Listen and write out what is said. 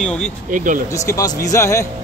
होगी। $1। जिसके पास वीज़ा है।